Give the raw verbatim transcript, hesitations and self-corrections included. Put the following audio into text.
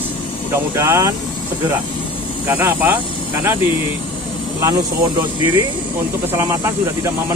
Mudah-mudahan segera. Karena apa? Karena di Lanud Soewondo sendiri untuk keselamatan sudah tidak memenuhi.